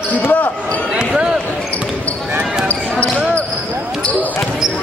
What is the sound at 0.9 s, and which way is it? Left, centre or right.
Speech, centre.